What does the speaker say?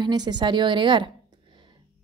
Es necesario agregar.